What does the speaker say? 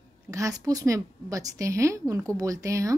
घास फूस में बचते हैं उनको बोलते हैं हम।